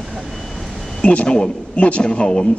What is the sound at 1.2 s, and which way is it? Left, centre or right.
Speech, left.